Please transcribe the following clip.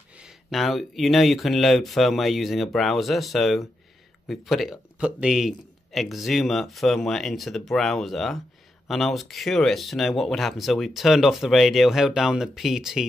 Now, you know you can load firmware using a browser, so we've put the Egzumer firmware into the browser, and I was curious to know what would happen. So we've turned off the radio, held down the PT